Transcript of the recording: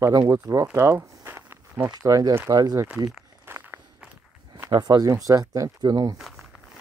Para um outro local, mostrar em detalhes aqui. Já fazia um certo tempo que eu não